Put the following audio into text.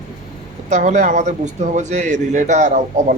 তাহলে আমাদের বুঝতে হবে যে এই রিলেটা আর ওভার।